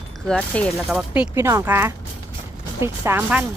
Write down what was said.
เขือเทศแล้วก็บักพริกพี่น้องค่ะ พริก3,000